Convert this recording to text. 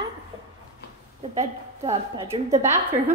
The bathroom.